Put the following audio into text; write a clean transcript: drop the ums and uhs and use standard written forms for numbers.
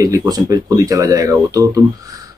अगली क्वेश्चन पे खुद ही चला जाएगा वो। तो तुम